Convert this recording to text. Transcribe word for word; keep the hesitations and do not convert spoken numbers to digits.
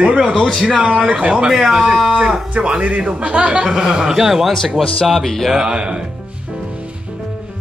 我邊度賭錢啊？你講咩啊？即即玩呢啲都唔係好嘅。而家係玩食 wasabi 啫。係係。